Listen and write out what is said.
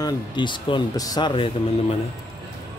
Diskon besar ya teman-teman ya.